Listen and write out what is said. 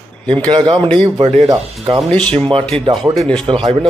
લીમખેડા ગામની વડેડા ગામની સીમમાંથી Dahod national highway.